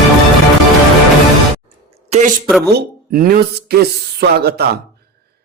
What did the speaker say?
ತೇಜ್ ಪ್ರಭು ನ್ಯೂಸ್ಗೆ ಸ್ವಾಗತ.